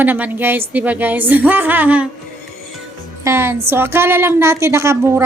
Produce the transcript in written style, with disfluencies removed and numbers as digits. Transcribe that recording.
Naman guys, di ba guys? Yan. So akala lang natin nakamura.